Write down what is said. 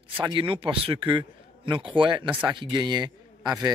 Salye nou paske nou kwè nan sa ki genyen avèk.